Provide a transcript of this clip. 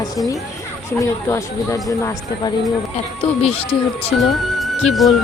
আসেনি, সিমি একটু অসুবিধার জন্য আসতে পারিনি। এত বৃষ্টি হচ্ছিল কি বলবো।